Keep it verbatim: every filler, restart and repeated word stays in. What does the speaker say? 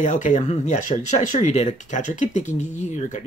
Yeah, okay, um, yeah, sure, sure, sure you did, Catcher. Keep thinking you're good.